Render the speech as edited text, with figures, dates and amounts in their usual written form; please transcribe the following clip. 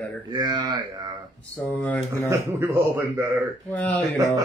Better. Yeah. So, you know. We've all been better. Well, you know.